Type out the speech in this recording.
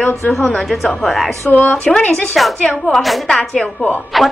右之后呢，就走回来说：“请问你是小件货还是大件货？”我。